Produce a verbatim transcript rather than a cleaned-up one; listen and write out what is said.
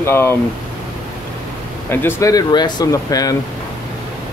Um, and just let it rest on the pan.